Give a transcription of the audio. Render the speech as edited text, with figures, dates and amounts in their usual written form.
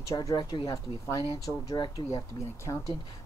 HR director, you have to be a financial director, you have to be an accountant.